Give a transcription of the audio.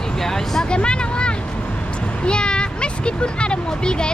Guys. Bagaimana lah? Ya, meskipun ada mobil guys.